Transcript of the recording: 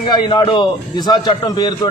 ఈనాడు దిశ చట్టం పేరుతో.